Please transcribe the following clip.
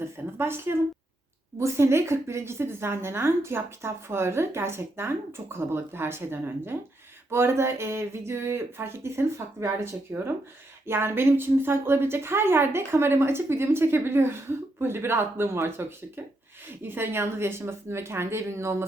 Hazırsanız başlayalım. Bu sene 41.si düzenlenen TÜYAP Kitap Fuarı gerçekten çok kalabalıktı her şeyden önce. Bu arada videoyu fark ettiyseniz farklı bir yerde çekiyorum. Yani benim için müsait olabilecek her yerde kameramı açıp videomu çekebiliyorum. Böyle bir rahatlığım var çok şükür. İnsanın yalnız yaşamasını ve kendi evinin olması.